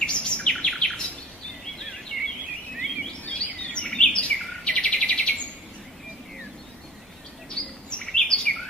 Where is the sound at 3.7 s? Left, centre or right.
Left.